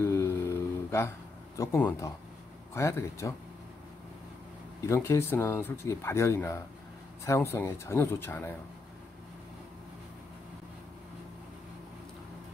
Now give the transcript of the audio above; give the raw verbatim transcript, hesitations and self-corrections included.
조금은 더 커야 되겠죠. 이런 케이스는 솔직히 발열이나 사용성에 전혀 좋지 않아요.